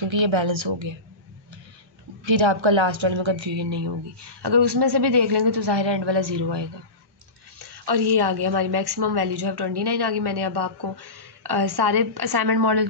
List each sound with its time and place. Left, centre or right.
0.1 s a woman's voice: right
2.2 s a woman's voice: right